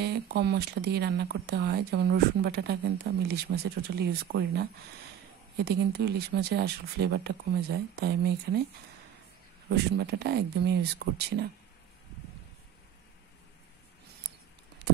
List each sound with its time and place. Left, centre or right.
0.0 s speech: right
5.7 s speech: right
9.8 s speech: right